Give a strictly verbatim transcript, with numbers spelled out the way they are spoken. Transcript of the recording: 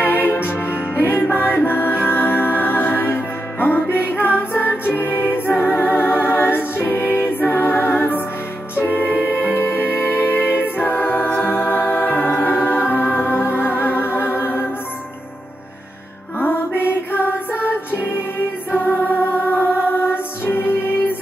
In my life, all because of Jesus, Jesus, Jesus. All because of Jesus, Jesus.